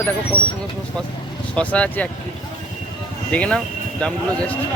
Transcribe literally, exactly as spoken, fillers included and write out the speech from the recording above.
দেখো কত সুন্দর সুন্দর শসা- শশা আছে এক, দেখে নাও দামগুলো জাস্ট।